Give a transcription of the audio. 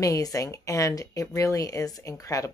Amazing, and it really is incredible.